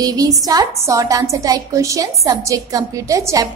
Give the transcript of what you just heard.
We start short answer type question, subject computer, chapter.